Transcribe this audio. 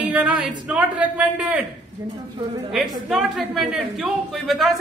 ना, it's not recommended, it's not recommended. क्यों, कोई बता?